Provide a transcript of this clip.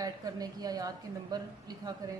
Add करने की आयात के नंबर लिखा करें।